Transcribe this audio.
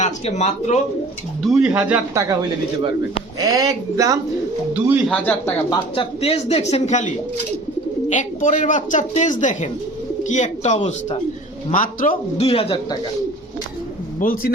আজকে মাত্র 2000 টাকা হইলে নিতে পারবেন, একদম 2000 টাকা। বাচ্চার তেজ দেখছেন, খালি এক পরের বাচ্চার তেজ দেখেন কি একটা অবস্থা, মাত্র 2000 টাকা বলছি।